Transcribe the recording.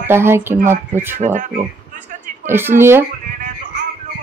है कि मत पूछो आप लोग, इसलिए।